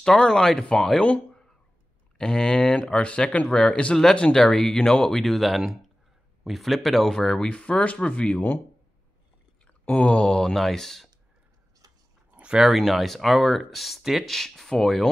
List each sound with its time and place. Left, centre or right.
0.0 s speech: centre
9.7 s speech: left; by 11.1 s centre
12.4 s a sound: centre
12.7 s speech: centre